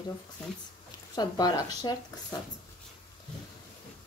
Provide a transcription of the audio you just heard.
Սենց շատ բարակ շերտ քսած։